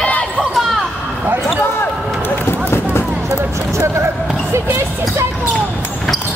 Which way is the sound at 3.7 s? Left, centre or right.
Right.